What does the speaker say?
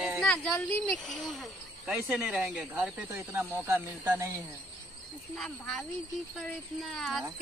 इतना जल्दी में क्यों है? कैसे नहीं रहेंगे, घर पे तो इतना मौका मिलता नहीं है। इतना भाभी जी पर इतना।